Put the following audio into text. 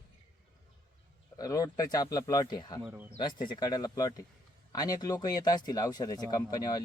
Road touch आपला plot आहे हा. बरोबर. रस्त्याच्या कड्याला प्लॉट आहे. अनेक लोक येत असतील औषधाच्या कंपन्यावाले.